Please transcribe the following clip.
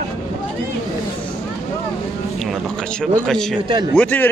Mana buqacha, buqacha. O'taver.